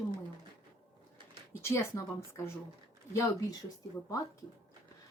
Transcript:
Мило. І чесно вам скажу, я у більшості випадків